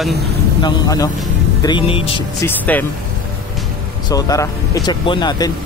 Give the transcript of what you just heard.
Ng drainage system. So tara, i-check po natin.